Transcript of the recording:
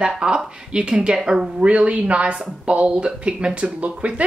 That up, you can get a really nice bold pigmented look with it.